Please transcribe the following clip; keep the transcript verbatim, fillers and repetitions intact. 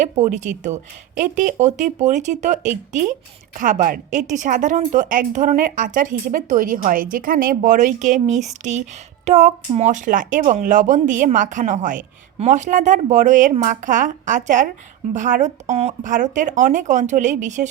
পরিচিত। এটি অতি পরিচিত একটি খাবার। এটি সাধারণত এক ধরনের আচার হিসেবে তৈরি হয়, যেখানে বড়ইকে মিষ্টি, টক, মশলা এবং লবণ দিয়ে মাখানো হয়। মশলাদার বড়ইয়ের মাখা আচার ভারত ভারতের অনেক অঞ্চলেই বিশেষ।